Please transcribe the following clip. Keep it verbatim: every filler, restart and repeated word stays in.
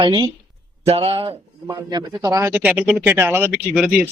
হয়নি। যারা মাল নিয়ে তারা হয়তো কেবলগুলো কেটে আলাদা বিক্রি করে দিয়েছে।